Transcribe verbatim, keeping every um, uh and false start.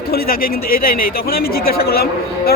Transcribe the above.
থলি থাকে, কিন্তু এটাই নেই। তখন আমি জিজ্ঞাসা করলাম।